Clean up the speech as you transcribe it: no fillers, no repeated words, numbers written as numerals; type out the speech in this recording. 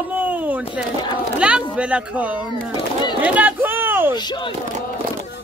Omuhle la ngivela khona. Ngikakhulu.